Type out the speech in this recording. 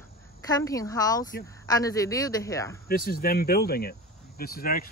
Camping house, and they lived here. This is them building it. This is actually.